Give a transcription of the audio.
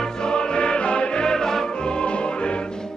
Solera y de las flores.